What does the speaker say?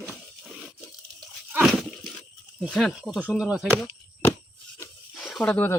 দেখছেন কত সুন্দর মাছ হয়ে গেল। কটা দেবো?